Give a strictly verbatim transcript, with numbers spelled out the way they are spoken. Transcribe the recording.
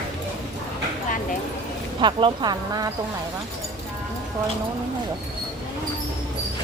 ร้านแดง ผักเราผ่านมาตรงไหนวะ ซอยโน้นไม่ใช่เหรอ?